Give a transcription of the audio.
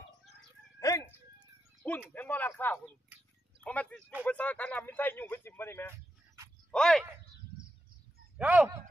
นิ่ง คุณเห็นบ่ ร้านค้าคุณ บ่แม่นสิอยู่ไปซอยกันนะ มีไส้อยู่ไปจิ้มบ่นี่แม่ เฮ้ย เดี๋ยว